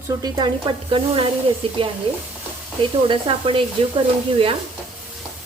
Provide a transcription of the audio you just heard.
सुटीत आणि पटकन होणारी रेसिपी आहे. हे थोडंसं आपण एकजीव करून घेऊया.